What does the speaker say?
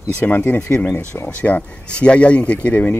Y se mantiene firme en eso. O sea, si hay alguien que quiere venir